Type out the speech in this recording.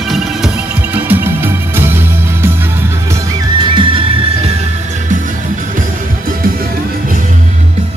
(no speech)